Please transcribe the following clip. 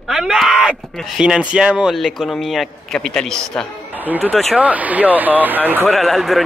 I'm back! Finanziamo l'economia capitalista. In tutto ciò io ho ancora l'albero.